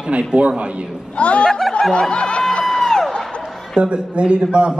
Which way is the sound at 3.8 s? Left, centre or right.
Right.